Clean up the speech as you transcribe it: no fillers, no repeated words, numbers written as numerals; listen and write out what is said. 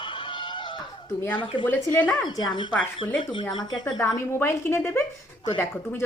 তুমি আমাকে বলেছিলে না যে আমি পাশ করলে তুমি আমাকে একটা দামি মোবাইল কিনে দেবে? তো দেখো, তুমি।